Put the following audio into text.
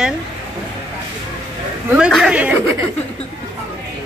Move your hand.